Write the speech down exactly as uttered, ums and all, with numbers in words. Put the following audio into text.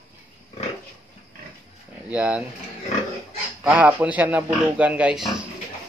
Yan. Kahapon siya nabulugan, guys.